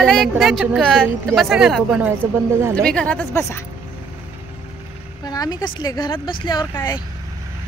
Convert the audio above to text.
त्यानंतर एक द्या चक्कर, आमची नर्सरी इथली तर बसा आता रोपं घरात. बनवायचं बंद झालं. तुम्ही घरातच बसा, पण आम्ही कसले घरात बसल्यावर काय.